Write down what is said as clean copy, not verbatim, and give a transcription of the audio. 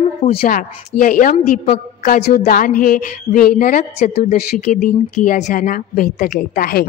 पूजा या यम दीपक का जो दान है वे नरक चतुर्दशी के दिन किया जाना बेहतर रहता है।